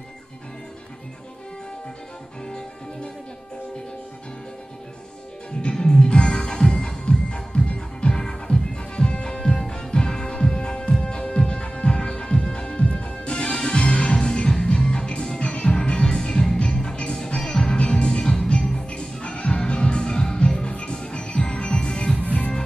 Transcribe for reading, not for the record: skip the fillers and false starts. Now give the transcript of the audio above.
Ні, не видно.